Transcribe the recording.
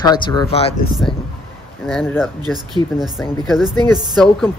Tried to revive this thing and I ended up just keeping this thing because this thing is so